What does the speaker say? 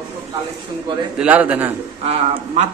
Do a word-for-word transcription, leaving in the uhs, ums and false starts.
Collection করে। দিলে আরো দেন। হ্যাঁ। মাত্র।